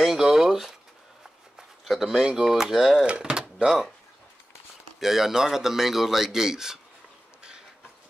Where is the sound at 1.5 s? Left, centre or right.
Centre.